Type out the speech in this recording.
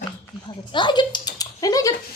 เออหยุดไม่ได้หยุด